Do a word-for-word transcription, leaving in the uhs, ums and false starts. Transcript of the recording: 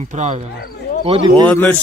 Pravila. Odi. Odlično.